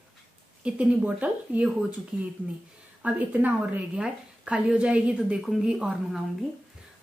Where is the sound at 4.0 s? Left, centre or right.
Right.